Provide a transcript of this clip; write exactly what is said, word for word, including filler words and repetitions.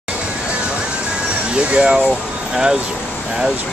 Yigal Az Azra.